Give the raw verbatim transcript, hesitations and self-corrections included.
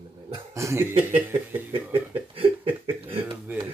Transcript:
Yeah, you are. A little bit.